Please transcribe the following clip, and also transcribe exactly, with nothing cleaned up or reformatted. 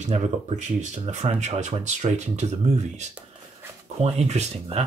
Never got produced and the franchise went straight into the movies. Quite interesting that.